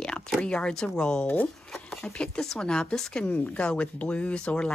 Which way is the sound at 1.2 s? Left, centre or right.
Left.